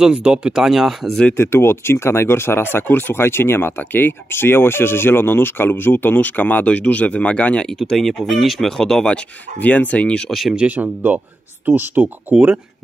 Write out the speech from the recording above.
Przechodząc do pytania z tytułu odcinka, najgorsza rasa kur, słuchajcie, nie ma takiej. Przyjęło się, że zielononóżka lub żółtonóżka ma dość duże wymagania i tutaj nie powinniśmy hodować więcej niż 80 do 100 sztuk kur.